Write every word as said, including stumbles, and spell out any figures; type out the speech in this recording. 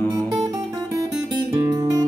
(no speech)